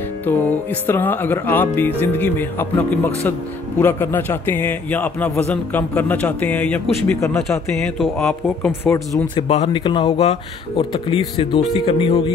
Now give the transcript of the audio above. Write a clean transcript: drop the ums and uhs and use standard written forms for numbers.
तो इस तरह अगर आप भी ज़िंदगी में अपना कोई मकसद पूरा करना चाहते हैं या अपना वज़न कम करना चाहते हैं या कुछ भी करना चाहते हैं, तो आपको कंफर्ट जोन से बाहर निकलना होगा और तकलीफ़ से दोस्ती करनी होगी।